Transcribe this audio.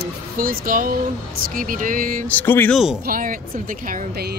Fool's Gold, Scooby-Doo, Scooby-Doo. Pirates of the Caribbean.